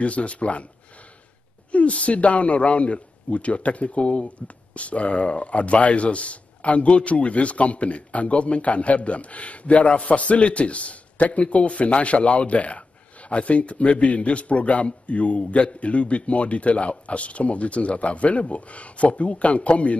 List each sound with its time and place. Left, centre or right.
0.0 s a man's voice: left
1.7 s a man's voice: left